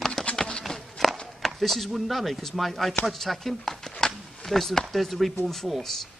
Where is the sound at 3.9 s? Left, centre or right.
Centre.